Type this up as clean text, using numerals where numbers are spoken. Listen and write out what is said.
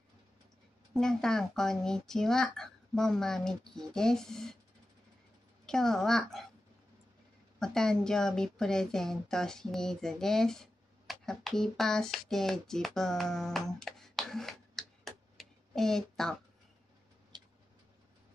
皆さんこんにちは、モンマミキです。今日はお誕生日プレゼントシリーズです。ハッピーバースデー自分。